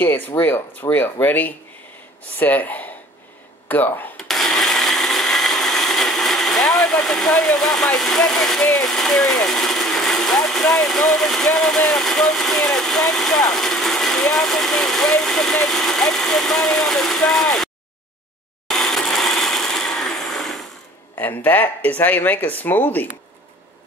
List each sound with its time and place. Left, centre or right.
0.0 s speech: left
4.2 s blender: centre
8.7 s speech: centre
18.7 s mechanisms: centre
21.2 s speech: left